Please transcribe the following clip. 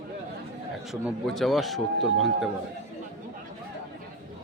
190 চাওয়া, 70 ভাঙতে পারে।